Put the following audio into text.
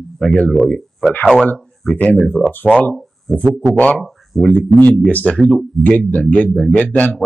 مجال الرؤية. فالحول بيتعمل في الأطفال وفي الكبار، والاثنين بيستفيدوا جدا جدا جدا.